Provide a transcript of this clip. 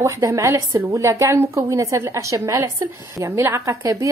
وحده مع العسل ولا كاع المكونات هاد الأعشاب مع العسل، يعني ملعقة كبيرة.